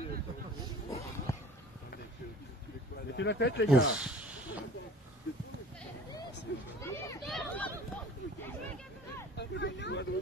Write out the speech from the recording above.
Mettez la tête, les gars.